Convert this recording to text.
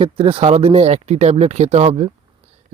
ক্ষেত্রে সারাদিনে একটি ট্যাবলেট খেতে হবে।